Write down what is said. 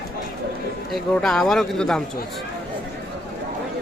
এই গরুটা আবারও কিন্তু দাম চলছে।